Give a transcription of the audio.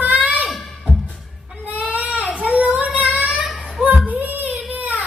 อันแน่ฉันรู้นะ ว่าพี่เนี่ย